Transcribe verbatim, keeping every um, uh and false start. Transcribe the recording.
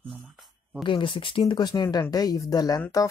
అన్నమాట. ఓకే, ఇంకా sixteenth question ఏంటంటే if the length of